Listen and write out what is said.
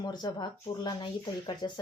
समोरचा भाग पुरला नाही, इथं इकडच्या.